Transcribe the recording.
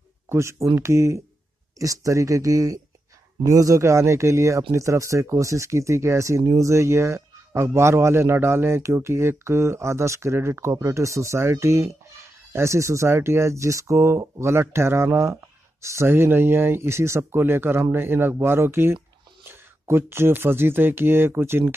कुछ उनकी इस तरीके की न्यूज़ों के आने के लिए अपनी तरफ से कोशिश की थी कि ऐसी न्यूज़ें ये अखबार वाले न डालें, क्योंकि एक आदर्श credit cooperative society ऐसी सोसाइटी है जिसको गलत ठहराना सही नहीं है। इसी सब को लेकर हमने इन अखबारों की कुछ फजीतें किए, कुछ इनकी।